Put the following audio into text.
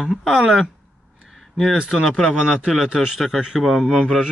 Ale nie jest to naprawa na tyle też jakaś chyba, mam wrażenie.